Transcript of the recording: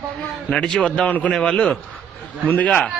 నడిచి వద్దాం అనుకునే వాళ్ళు ముందుగా.